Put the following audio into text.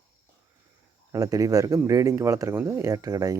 நல்லா தெளிவாக இருக்குது. ப்ரீடிங்க்கு வளர்த்துறதுக்கு வந்து ஏற்ற கிடாய்ங்க.